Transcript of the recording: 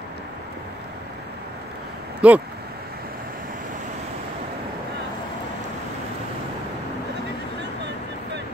Look.